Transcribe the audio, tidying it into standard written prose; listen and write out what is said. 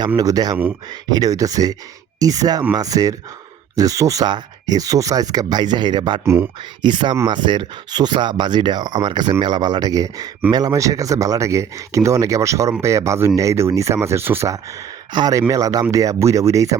আপনাকে দেখামু, এটা হইতেছে ইসা মাছের যে শোষা, এই শোষা আজকে বাইজা হেরে বাটমু। ইসা মাছের শোষা বাজিটা আমার কাছে মেলা ভালো থাকে, মেলা মানুষের কাছে ভালো থাকে, কিন্তু অনেকে আবার সরম পাইয়া বাজুন নেই। দেখুন ইসা মাছের শোষা, আরে মেলা দাম দিয়া বুইরা বুইরা ইসা।